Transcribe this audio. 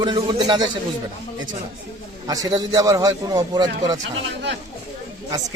উপর দিয়ে না যায় সে বুঝবে না। এছাড়া আর সেটা যদি আবার হয় কোনো অপরাধ করা ছাড়া। আজকে।